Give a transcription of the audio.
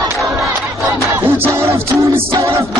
وثورة في تونس، ثورة في.